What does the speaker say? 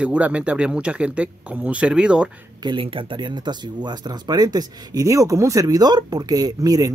Seguramente habría mucha gente como un servidor que le encantarían estas figuras transparentes. Y digo como un servidor porque miren,